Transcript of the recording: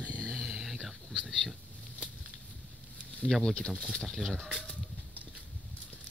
Ай, как вкусно все. Яблоки там в кустах лежат.